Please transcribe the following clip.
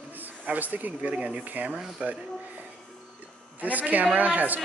I was thinking of getting a new camera, but this camera has